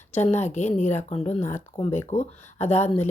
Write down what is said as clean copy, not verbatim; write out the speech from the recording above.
ಚೆನ್ನಾಗಿ ನೀರು ಹಾಕ್ಕೊಂಡು ನಾದ್ಕೊಬೇಕು. ಅದಾದಮೇಲೆ.